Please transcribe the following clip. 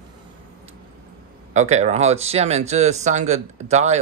OK，然后下面这三个 dial。